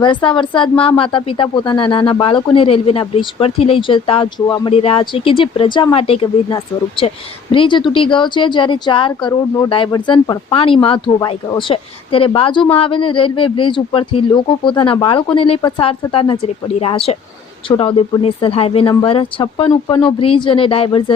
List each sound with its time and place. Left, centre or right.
0.0 s speech: centre